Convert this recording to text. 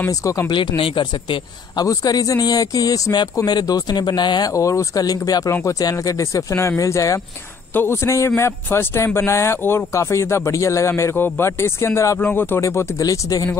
हम इसको कंप्लीट नहीं कर सकते। अब उसका रीज़न ये है कि इस मैप को मेरे दोस्त ने बनाया है और उसका लिंक भी आप लोगों को चैनल के डिस्क्रिप्शन में मिल जाएगा। तो उसने ये map first time बनाया और काफ़ी ज़्यादा बढ़िया लगा मेरे को, बट इसके अंदर आप लोगों को थोड़े बहुत ग्लिच देखने को।